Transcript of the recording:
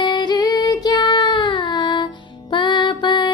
क्या प।